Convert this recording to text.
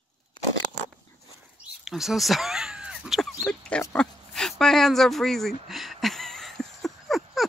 I'm so sorry. I dropped the camera. My hands are freezing.